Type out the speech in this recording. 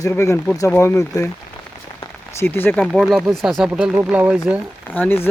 रुपये घनफूटचा भाव मिळतो आहे. शेतीच्या कंपाऊंडला आपण 6-6 फुटाला रोप लावायचं आणि.